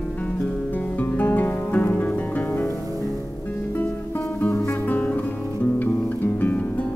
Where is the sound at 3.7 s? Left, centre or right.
Left.